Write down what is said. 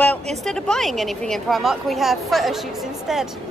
Well, instead of buying anything in Primark, we have photo shoots instead.